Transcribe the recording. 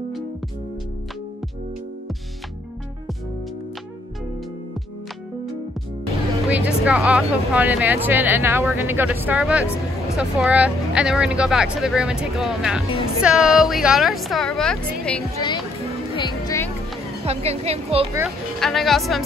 We just got off of Haunted Mansion and now we're gonna go to Starbucks, Sephora, and then we're gonna go back to the room and take a little nap. So we got our Starbucks pink drink, pumpkin cream cold brew, and I got some